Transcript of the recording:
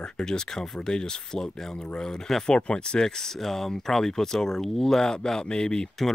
They're just comfort. They just float down the road. That 4.6 probably puts over about maybe 200